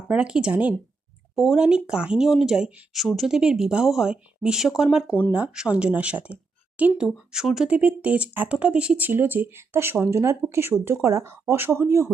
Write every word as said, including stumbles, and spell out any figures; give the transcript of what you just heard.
আপনারা কি জানেন? পৌরাণিক কাহিনী অনুযায়ী সূর্যদেবের বিবাহ হয় বিশ্বকর্মার কন্যা সঞ্জনার সাথে। কিন্তু সূর্যদেবের তেজ এতটা বেশি ছিল যে তা সঞ্জনার পক্ষে সহ্য করা অসহনীয়।